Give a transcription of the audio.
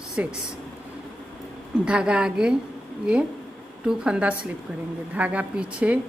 6। धागा आगे, ये 2 फंदा स्लिप करेंगे, धागा पीछे।